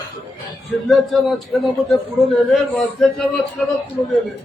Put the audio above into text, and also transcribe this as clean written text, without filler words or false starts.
जिल्ह्याच्या राजकारणामध्ये पुढे नेले, राज्याच्या राजकारणात पुढे नेले.